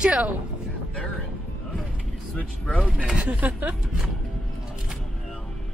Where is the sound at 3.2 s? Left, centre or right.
Right.